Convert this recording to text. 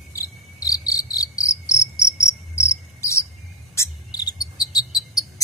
(no speech)